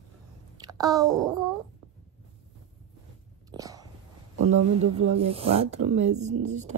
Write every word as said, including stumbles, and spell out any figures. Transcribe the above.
Oh. O nome do vlog é Quatro Meses nos Estados.